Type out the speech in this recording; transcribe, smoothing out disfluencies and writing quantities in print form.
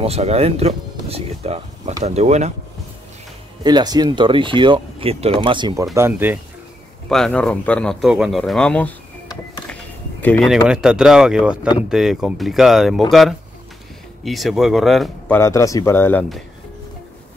Acá adentro, así que está bastante buena. El asiento rígido, que esto es lo más importante para no rompernos todo cuando remamos, que viene con esta traba que es bastante complicada de embocar y se puede correr para atrás y para adelante.